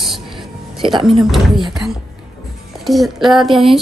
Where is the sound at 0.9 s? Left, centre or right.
Centre.